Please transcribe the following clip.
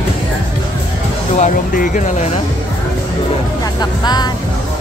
ดูอารมณ์ดีขึ้นมาเลยนะ อยากกลับบ้าน